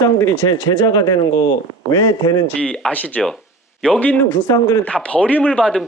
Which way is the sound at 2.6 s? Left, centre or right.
Left.